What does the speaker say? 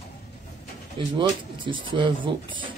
is what? It is 12 volts.